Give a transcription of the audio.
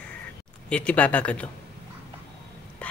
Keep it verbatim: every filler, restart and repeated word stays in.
इतनी bye bye कर दो।